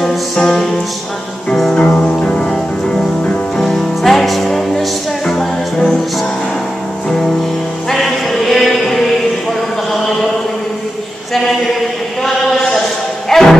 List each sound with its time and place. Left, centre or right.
0.0 s music: centre
1.8 s music: left
2.5 s music: centre
7.9 s chant: centre
12.2 s chant: centre
13.3 s music: centre